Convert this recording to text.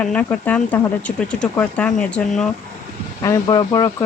রান্না করতাম তাহলে ছোট ছোট করতাম, এর জন্য আমি বড় বড়।